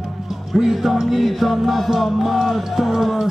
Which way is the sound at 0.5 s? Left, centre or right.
Centre.